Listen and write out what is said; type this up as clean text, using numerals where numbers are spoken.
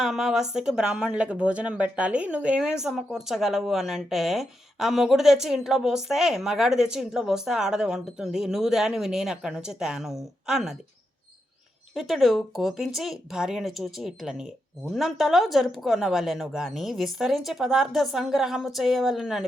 అమావాస్యకి బ్రాహ్మణులకి భోజనం పెట్టాలి, నువ్వేమేమి సమకూర్చగలవు అని అంటే, ఆ మొగుడు తెచ్చి ఇంట్లో పోస్తే, మగాడు తెచ్చి ఇంట్లో పోస్తే ఆడది వండుతుంది, నువ్వు దానివి నేను అక్కడి నుంచి తేను అన్నది. ఇతడు కోపించి భార్యను చూచి ఇట్లని, ఉన్నంతలో జరుపుకొనవలెను గాని విస్తరించి పదార్థ సంగ్రహము చేయవలెనని.